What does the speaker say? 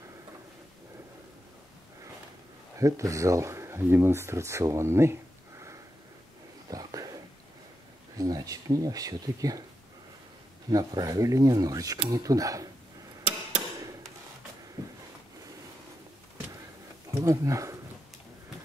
Это зал демонстрационный. Так, значит, меня все-таки направили немножечко не туда. Ладно.